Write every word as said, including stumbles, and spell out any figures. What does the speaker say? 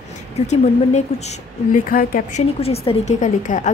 क्योंकि मुनमुन ने कुछ लिखा है, कैप्शन ही कुछ इस तरीके का लिखा है।